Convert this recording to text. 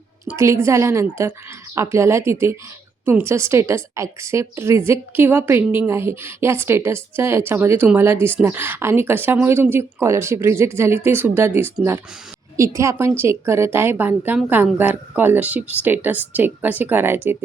Click झाल्यानंतर आपल्याला तिथे तुमचं status accept, reject किंवा पेंडिंग आहे या स्टेटसच्या याच्यामध्ये तुम्हाला दिसणार आणि कशामुळे तुमची स्कॉलरशिप रिजेक्ट झाली ते सुद्धा दिसणार. इथे आपण चेक करत आहे बांधकाम कामगार scholarship status check कसे करायचे ते.